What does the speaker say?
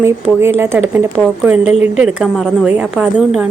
ഈ പുകയില്ലാത്ത അടുപ്പിന്റെ പോക്കുഴലിന്റെ ലിഡ് എടുക്കാൻ മറന്നുപോയി. അപ്പോൾ അതുകൊണ്ടാണ്.